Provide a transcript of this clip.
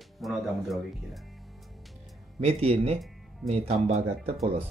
මොනවද අමුද්‍රව්‍ය කියලා. මේ තියෙන්නේ මේ තම්බාගත්ත පොළොස්.